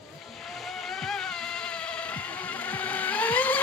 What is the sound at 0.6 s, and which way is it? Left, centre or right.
Vehicle, centre.